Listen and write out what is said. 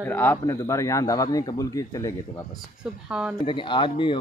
फिर आपने दोबारा यहाँ दावत नहीं कबूल की, चले गए थे वापस। सुभान। देखिए आज भी।